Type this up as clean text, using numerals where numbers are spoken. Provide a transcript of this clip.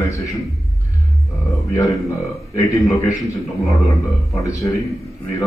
Organization. We are in 18 locations in Tamil Nadu and Pondicherry. We